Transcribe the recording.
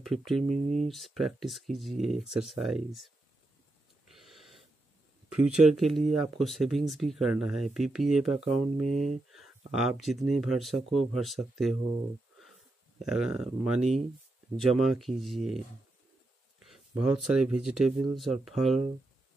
15 minutes practice कीजिए exercise. Future के लिए आपको सेविंग्स भी करना है। पीपीएफ अकाउंट में आप जितने भर सको भर सकते हो, मनी जमा कीजिए। बहुत सारे वेजिटेबल्स और फल।